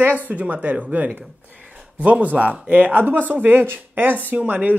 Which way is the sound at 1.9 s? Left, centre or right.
Right.